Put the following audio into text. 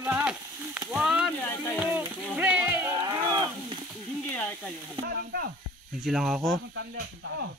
One, two, three. Hiche langa khu.